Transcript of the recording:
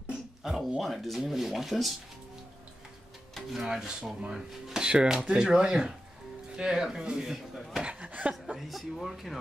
I don't want it. Does anybody want this? No, I just sold mine. Did you Sure, I'll take really? Here. Yeah, Is the AC working?